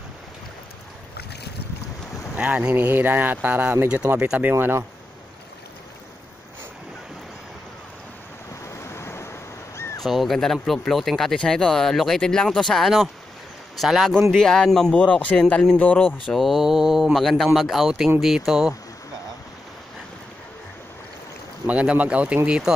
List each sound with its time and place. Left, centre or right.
2.3 s speech: centre
2.7 s speech: right
8.6 s waves: left
10.0 s speech: centre
15.0 s speech: centre
15.8 s speech: left
16.3 s speech: centre
21.6 s speech: centre